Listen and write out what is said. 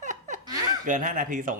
เกิน 5 นาทีส่ง